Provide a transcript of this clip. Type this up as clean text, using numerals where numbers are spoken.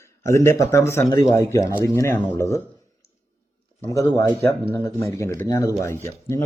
അതിന്റെ 10-ാമത്തെ സംഗതി വായിക്കുകയാണ്. അതിങ്ങനെയാണുള്ളത്. നമുക്കത് വായിക്കാം, നിങ്ങൾക്ക് മേടിക്കാൻ കിട്ടും. ഞാനത് വായിക്കാം. നിങ്ങൾ.